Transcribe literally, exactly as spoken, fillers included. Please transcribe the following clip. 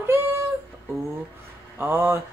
Ooh. Oh.